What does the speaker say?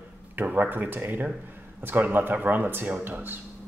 directly to Aider. Let's go ahead and let that run. Let's see how it does.